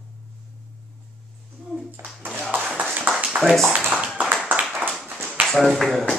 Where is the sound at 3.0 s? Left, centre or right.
Centre.